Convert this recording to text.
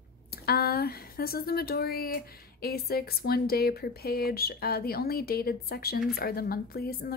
This is the Midori A6, 1 day per page. The only dated sections are the monthlies in the